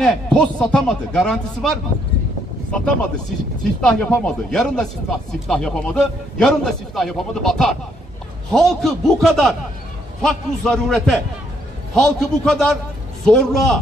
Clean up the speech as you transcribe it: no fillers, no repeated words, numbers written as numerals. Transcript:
Toz satamadı. Garantisi var mı? Satamadı, siftah yapamadı. Yarın da siftah yapamadı. Yarın da siftah yapamadı, batar. Halkı bu kadar fakru zarurete, halkı bu kadar zorluğa,